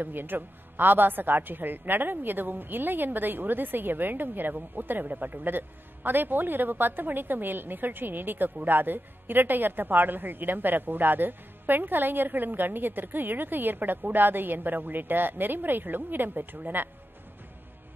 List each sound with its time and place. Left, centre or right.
0.0 s a woman's voice: right